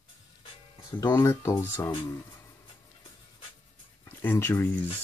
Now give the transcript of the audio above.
So don't let those injuries